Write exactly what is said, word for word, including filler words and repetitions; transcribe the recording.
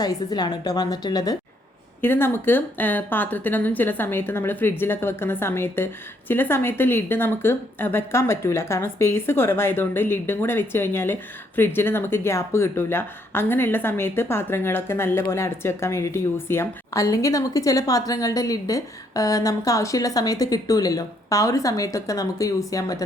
സൈസസിലാണ് കേട്ടോ വന്നിട്ടുള്ളത്. ഇത് നമുക്ക് പാത്രത്തിനൊന്നും ചില സമയത്ത് നമ്മൾ ഫ്രിഡ്ജിലൊക്കെ വെക്കുന്ന സമയത്ത് ചില സമയത്ത് ലിഡ് നമുക്ക് വെക്കാൻ പറ്റൂല. കാരണം സ്പേസ് കുറവായതുകൊണ്ട് ലിഡും കൂടെ വെച്ച് കഴിഞ്ഞാൽ ഫ്രിഡ്ജിൽ നമുക്ക് ഗ്യാപ്പ് കിട്ടൂല. അങ്ങനെയുള്ള സമയത്ത് പാത്രങ്ങളൊക്കെ നല്ലപോലെ അടച്ചു വെക്കാൻ വേണ്ടിയിട്ട് യൂസ് ചെയ്യാം. അല്ലെങ്കിൽ നമുക്ക് ചില പാത്രങ്ങളുടെ ലിഡ് നമുക്ക് ആവശ്യമുള്ള സമയത്ത് കിട്ടൂലല്ലോ. അപ്പോൾ ആ ഒരു സമയത്തൊക്കെ നമുക്ക് യൂസ് ചെയ്യാൻ പറ്റുന്ന.